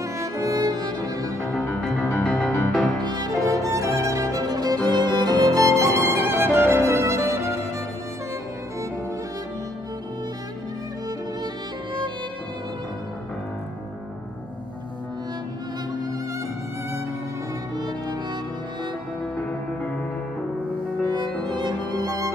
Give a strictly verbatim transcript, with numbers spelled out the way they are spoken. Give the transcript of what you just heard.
(no speech)